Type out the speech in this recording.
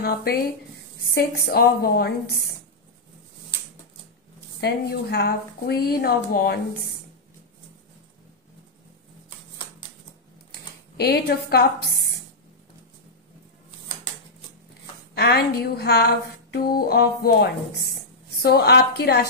यहाँ पे Six of Wands, then you have Queen of Wands, Eight of Cups, and you have Two of Wands. So आपकी राशि।